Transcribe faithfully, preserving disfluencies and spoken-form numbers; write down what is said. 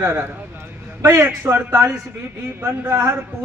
भाई एक सौ अड़तालीस भी भी बन रहा है।